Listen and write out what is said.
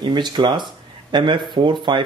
Image class MF45.